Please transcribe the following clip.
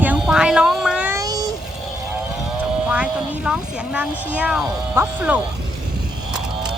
สียงควายร้องไหม เจ้าควายตัวนี้ร้องเสียงดังเชียว Buffalo.